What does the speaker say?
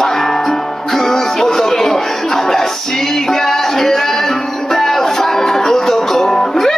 ック男、私が選んだファック男。